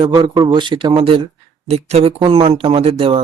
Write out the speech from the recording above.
ব্যবহার করব সেটা আমাদের দেখতে হবে কোন মানটা আমাদের দেওয়া।